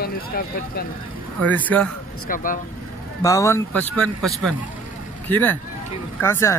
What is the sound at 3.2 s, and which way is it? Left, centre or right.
Speech, centre.